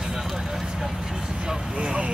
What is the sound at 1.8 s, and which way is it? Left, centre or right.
Vehicle, right.